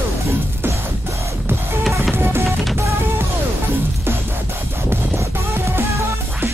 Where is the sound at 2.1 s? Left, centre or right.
Right.